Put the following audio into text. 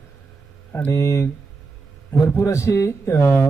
आणि भरपूर अशी.